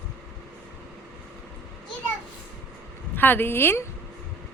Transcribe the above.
हरिण.